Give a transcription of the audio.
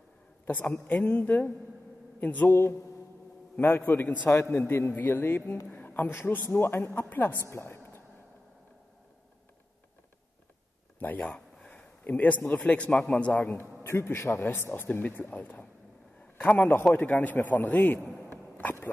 Dass am Ende in so merkwürdigen Zeiten, in denen wir leben, am Schluss nur ein Ablass bleibt. Naja, im ersten Reflex mag man sagen, typischer Rest aus dem Mittelalter. Kann man doch heute gar nicht mehr von reden. Ablass.